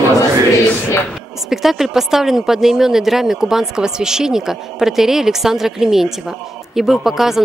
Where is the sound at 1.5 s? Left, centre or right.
Centre.